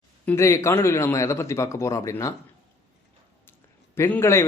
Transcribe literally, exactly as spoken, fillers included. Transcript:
இன்றைய காணொலியில் நம்ம எதை பற்றி பார்க்க போகிறோம் அப்படின்னா, பெண்களை.